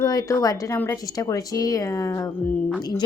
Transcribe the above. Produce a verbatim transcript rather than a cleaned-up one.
হয়তো বার্থডেটা আমরা চেষ্টা করেছি এনজয়।